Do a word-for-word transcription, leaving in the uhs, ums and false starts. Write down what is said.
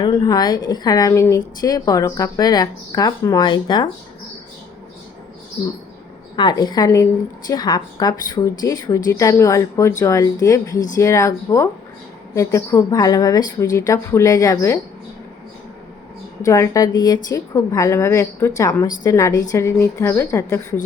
দারুণ হয়। এখানে আমি নিচ্ছি বড় কাপের এক কাপ ময়দা, আর এখানে নিচ্ছি হাফ কাপ সুজি। সুজিটা আমি অল্প জল দিয়ে ভিজিয়ে রাখবো, এতে খুব ভালোভাবে সুজিটা ফুলে যাবে। জলটা দিয়েছি, খুব ভালোভাবে একটু চামচ দিয়ে নাড়িয়ে চাড়িয়ে নিতে হবে যাতে সুজি।